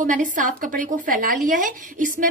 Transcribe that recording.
मैंने साफ कपड़े को फैला लिया है, इसमें।